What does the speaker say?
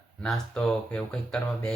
નાસ્તો કે એવું કંઈક કરવા બે.